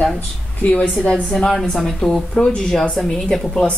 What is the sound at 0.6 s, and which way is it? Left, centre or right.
Speech, left.